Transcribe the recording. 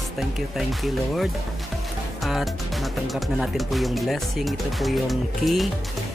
Thank you, thank you, Lord. At natanggap na natin po yung blessing. Ito po yung key.